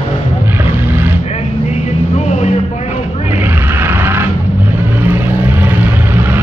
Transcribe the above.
And Tegan Toole, your final three.